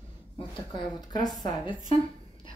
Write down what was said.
Вот такая вот красавица.